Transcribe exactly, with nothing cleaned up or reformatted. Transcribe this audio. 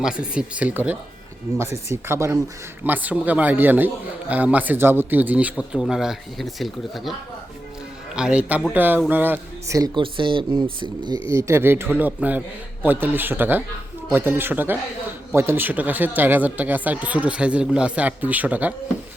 মাছের ছিপ সেল করে, মাছের ছিপ, খাবার, মাছ সম্পর্কে আমার আইডিয়া নাই। আহ, মাছের যাবতীয় জিনিসপত্র ওনারা এখানে সেল করে থাকে। আর এই তাঁবুটা ওনারা সেল করছে, উম, এইটা রেট হলো আপনার পঁয়তাল্লিশশো টাকা, পঁয়তাল্লিশশো টাকা, পঁয়তাল্লিশশো টাকা আছে, চার হাজার টাকা আছে, আর একটু ছোটো সাইজেরগুলো আছে আটত্রিশশো টাকা।